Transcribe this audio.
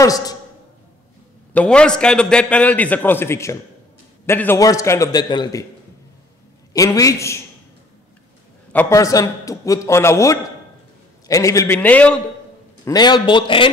The worst kind of death penalty is the crucifixion. That is the worst kind of death penalty, in which a person to put on a wood and he will be nailed both ends.